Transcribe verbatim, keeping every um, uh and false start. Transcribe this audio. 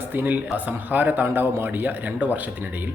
ഫലസ്തീനിൽ സംഹാര താണ്ഡവമാടിയ രണ്ട് വർഷത്തിനിടയിൽ.